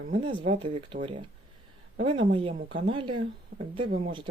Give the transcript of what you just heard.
Мене звати Вікторія. Ви на моєму каналі, де ви можете